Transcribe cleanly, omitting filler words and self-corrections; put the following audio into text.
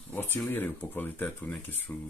Osciliraju po kvalitetu, neke su